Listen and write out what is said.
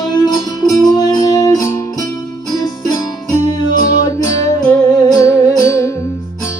Crueles decepciones.